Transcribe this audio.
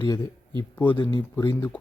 இப்போது நீ புரிந்து.